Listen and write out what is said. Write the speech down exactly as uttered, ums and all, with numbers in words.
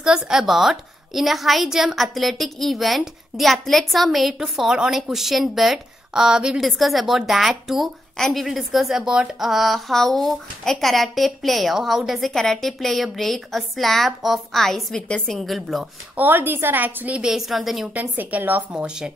Discuss about in a high jump athletic event, the athletes are made to fall on a cushion bed. Uh, we will discuss about that too, and we will discuss about uh, how a karate player, how does a karate player break a slab of ice with a single blow. All these are actually based on the Newton's second law of motion.